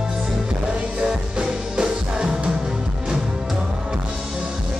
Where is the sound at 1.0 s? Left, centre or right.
Right.